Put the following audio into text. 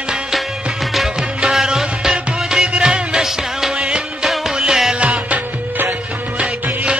په خمارو سترګو دې ګرانه شنه ویم د لیلا، دا څومره ګیله.